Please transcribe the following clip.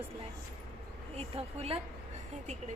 इथं फुलं, तिकडे.